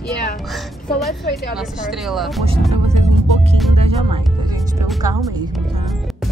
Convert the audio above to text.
Yeah. So let's wait the other Nossa estrela. Vou mostrar pra vocês um pouquinho da Jamaica, gente, pelo carro mesmo, tá?